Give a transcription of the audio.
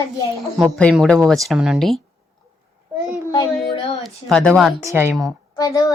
33వ వచనం నుండి 10వ అధ్యాయము. 10వ.